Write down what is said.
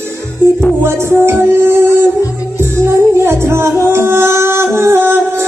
ที่ตัวฉัน นั้นอย่าช้า